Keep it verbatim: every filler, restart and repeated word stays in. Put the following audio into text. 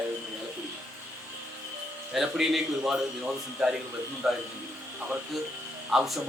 ഏലപ്പുടി. ഏലപ്പുടിയിലേക്ക് ഒരുപാട് വിനോദസഞ്ചാരികൾ വരുന്നുണ്ടായിരുന്നെങ്കിലും അവർക്ക് ആവശ്യമായ.